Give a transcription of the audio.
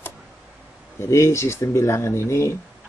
Jadi sistem bilangan ini